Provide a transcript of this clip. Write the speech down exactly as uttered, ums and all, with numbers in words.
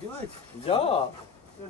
Do it. Ja.